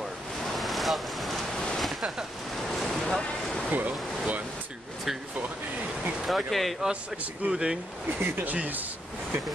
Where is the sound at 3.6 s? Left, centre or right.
Right.